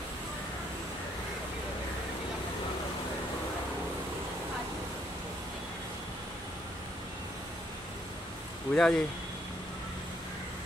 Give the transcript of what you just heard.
Pooja ji.